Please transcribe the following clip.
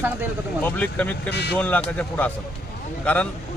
सांगता येईल का तुम्हाला? पब्लिक कमीत कमी 2 लाखाच्या पुढं असेल, कारण.